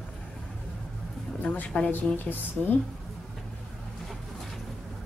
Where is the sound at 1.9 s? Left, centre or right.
Left.